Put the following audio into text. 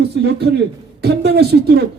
역할을 감당할 수 있도록.